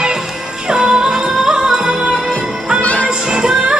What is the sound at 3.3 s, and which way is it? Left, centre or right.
Music, centre.